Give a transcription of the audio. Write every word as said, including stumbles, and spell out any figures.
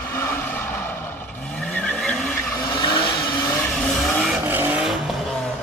(no speech)